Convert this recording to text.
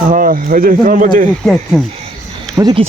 হ্যাঁ, এই যে কেমন বলছে? मुझे।